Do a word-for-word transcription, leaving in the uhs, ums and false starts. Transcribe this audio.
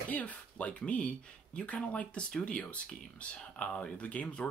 If, like me, you kind of like the studio schemes. Uh, the Games